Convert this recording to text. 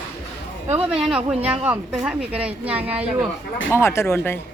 เออว่าเป็นหยังดอกหุ่นยางอ้อมไปทางพี่ก็ได้ยางง่ายอยู่ มาหอดตะโดนไป